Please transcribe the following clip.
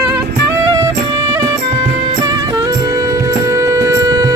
(no speech)